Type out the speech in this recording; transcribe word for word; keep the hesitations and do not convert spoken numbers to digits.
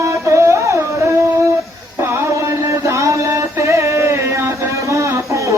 तोर पावन झालं ते आदमापूर.